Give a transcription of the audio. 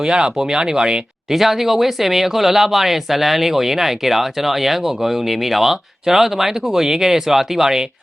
ရတာပိုများနေပါတယ်။ဒီဂျာစီကိုဝတ်ဆင်ပြီးအခုလိုလှပတဲ့ဇာတ်လမ်းလေးကိုရေးနိုင်ခဲ့တာကျွန်တော်အရမ်းကိုဂုဏ်ယူနေမိတာပါ။ကျွန်တော်တို့သမိုင်းတစ်ခုကိုရေးခဲ့တယ်ဆိုတာသိပါတယ်။